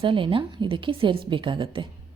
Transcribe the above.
ಮಸಾಲೆನ ಇದಕ್ಕೆ ಸೇರಿಸಬೇಕಾಗತ್ತೆ.